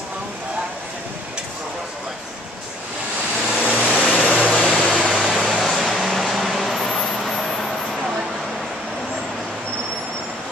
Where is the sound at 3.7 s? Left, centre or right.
Left.